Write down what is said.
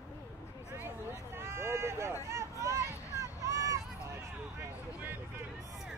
Go, Luca. Nice touch, Luca.